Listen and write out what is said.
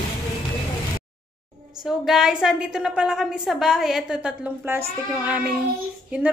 So guys, andito na pala kami sa bahay. Ito, tatlong plastic yung aming.